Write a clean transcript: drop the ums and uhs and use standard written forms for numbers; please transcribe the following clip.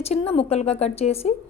చిన్న ముక్కలుగా కట్ చేసి.